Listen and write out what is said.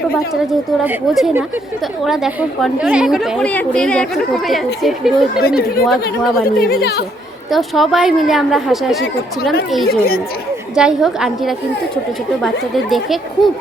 বাচ্চারা যেহেতু ওরা বোঝে না, তো ওরা দেখো কন্টিনিউ প্যারেড করেই যাচ্ছে, করতে করতে পুরো একদম ধোয়া ধোয়া বানিয়ে দিয়েছে। তো সবাই মিলে আমরা হাসাহাসি করছিলাম এই জন্য। যাই হোক, আন্টিরা কিন্তু ছোট ছোট বাচ্চাদের দেখে খুব।